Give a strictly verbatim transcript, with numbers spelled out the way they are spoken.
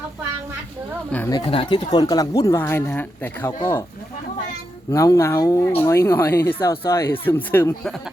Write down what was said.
อ่าในขณะที่ทุกคนกำลังวุ่นวายนะฮะ แต่เขาก็ เงาเงางอยงอยๆเศร้าส้อย ซึมซึม